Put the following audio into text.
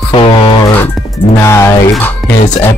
for his.